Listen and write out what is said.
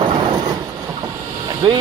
The